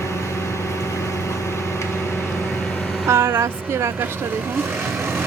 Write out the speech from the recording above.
আর আজকের আকাশটা দেখুন।